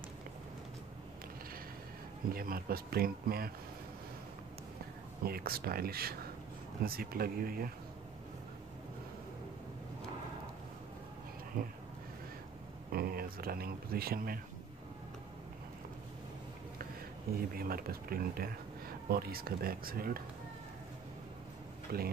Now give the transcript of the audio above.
ये हमारे पास प्रिंट में है। ये एक स्टाइलिश जिप लगी हुई है। ये रनिंग पोजीशन में है। ये भी हमारे पास प्रिंट है और इसका back side plane.